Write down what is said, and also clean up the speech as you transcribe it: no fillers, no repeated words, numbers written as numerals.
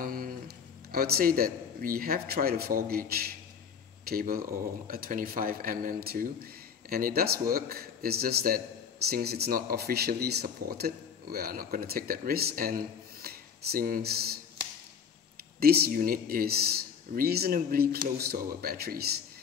I would say that we have tried a 4 gauge cable or a 25mm too, and it does work. It's just that since it's not officially supported, we are not going to take that risk, and since this unit is reasonably close to our batteries,